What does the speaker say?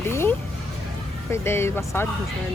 По ідеї васабі, не знаю.